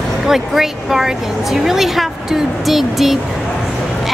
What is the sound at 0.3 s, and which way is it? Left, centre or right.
A woman's voice, centre.